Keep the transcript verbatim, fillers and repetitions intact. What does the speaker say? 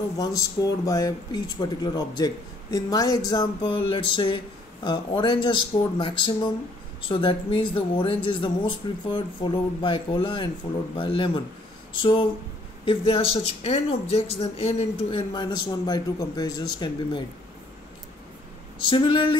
One scored by each particular object. In my example, let's say uh, orange has scored maximum, so that means the orange is the most preferred, followed by cola and followed by lemon. So if there are such n objects, then n into n minus one by two comparisons can be made. Similarly,